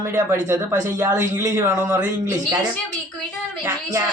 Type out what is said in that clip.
Medium പഠിച്ചത്. പക്ഷെ ഇയാൾ ഇംഗ്ലീഷ് വേണമെന്ന് പറഞ്ഞാൽ ഇംഗ്ലീഷ് കാര്യം. ഇംഗ്ലീഷ് വീട്ടിൽ ഇംഗ്ലീഷ്.